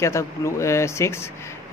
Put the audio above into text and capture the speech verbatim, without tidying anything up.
क्या था? Six.